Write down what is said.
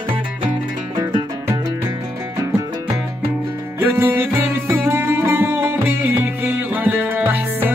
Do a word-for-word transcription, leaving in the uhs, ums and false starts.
يا تدبر ثومي كي غلا حسن.